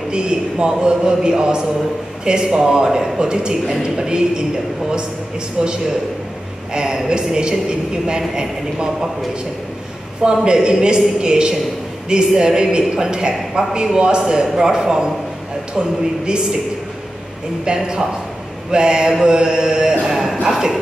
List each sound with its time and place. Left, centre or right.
0.1 s a man's voice: right
5.6 s a man's voice: centre
10.2 s a man's voice: right
17.6 s a man's voice: centre
20.1 s a sound: centre